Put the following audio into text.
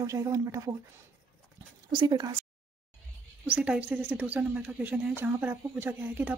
हो जाएगा 1/4। उसी प्रकार उसी टाइप से जैसे दूसरा नंबर का क्वेश्चन है जहाँ पर आपको पूछा गया है कि द